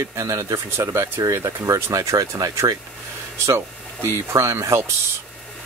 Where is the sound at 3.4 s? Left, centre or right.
Right.